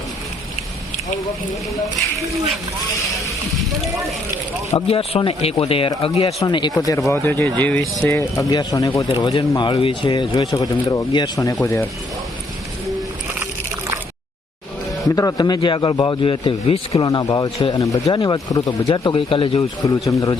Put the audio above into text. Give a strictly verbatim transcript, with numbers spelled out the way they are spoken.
અગિયારસો ને એકોતેર, અગિયારસો ને એકોતેર ભાવ થયો છે. જે વીસ છે, અગિયારસો ને એકોતેર. વજનમાં હળવી છે, જોઈ શકો છો મિત્રો, અગિયારસો ને એકોતેર. મિત્રો, તમે જે આગળ ભાવ જોઈએ તે વીસ કિલોના ભાવ છે અને બજારની વાત કરું તો બજાર તો ગઈકાલે જેવું જ ખુલ્લું છે મિત્રો.